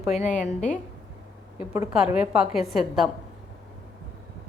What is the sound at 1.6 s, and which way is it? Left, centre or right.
A woman's voice, centre.